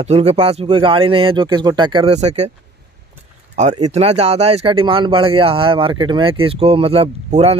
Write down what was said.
अतुल के पास भी कोई गाड़ी नहीं है जो कि इसको टक्कर दे सके। और इतना ज़्यादा इसका डिमांड बढ़ गया है मार्केट में कि इसको मतलब पूरा।